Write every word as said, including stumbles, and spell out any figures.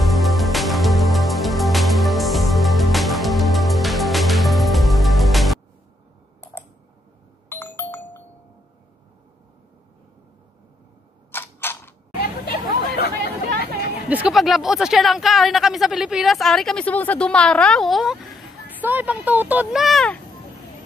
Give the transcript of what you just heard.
Diyos ko, paglabot sa Sri Lanka, ari na kami sa Pilipinas, ari kami subong sa Dumarao, oh. So, pangtutod na.